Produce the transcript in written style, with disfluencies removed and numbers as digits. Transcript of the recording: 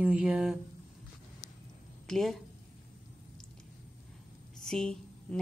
New Year. Clear? See.